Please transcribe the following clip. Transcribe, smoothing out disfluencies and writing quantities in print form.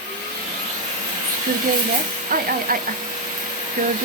Süpürgeyle ay ay ay ay. Gördüğünüz.